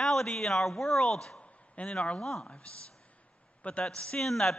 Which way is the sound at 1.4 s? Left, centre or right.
Left.